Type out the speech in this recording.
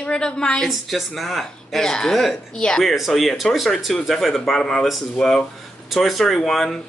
Favorite of mine. It's just not as good. Yeah. Weird. So yeah, Toy Story 2 is definitely at the bottom of my list as well. Toy Story 1.